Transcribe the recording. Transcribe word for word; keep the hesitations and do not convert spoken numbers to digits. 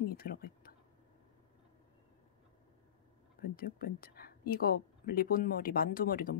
이 들어가 있다. 반짝반짝. 이거 리본머리, 만두머리 너무.